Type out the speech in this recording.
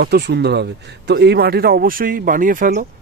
তত সুন্দর হবে। তো এই মাটিটা অবশ্যই বানিয়ে ফেলো।